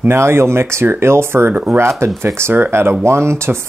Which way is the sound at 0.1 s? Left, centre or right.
Right.